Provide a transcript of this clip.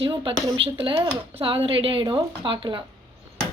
ஒரு 10 நிமிஷத்தில் சாதம் ரெடி ஆகிடும். பார்க்கலாம்.